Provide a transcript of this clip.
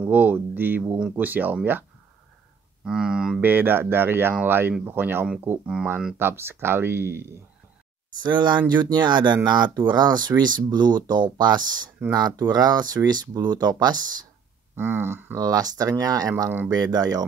Monggo dibungkus ya Om ya. Beda dari yang lain pokoknya Omku, mantap sekali. Selanjutnya ada Natural Swiss Blue Topaz. Natural Swiss Blue Topaz. Lusternya emang beda ya Om.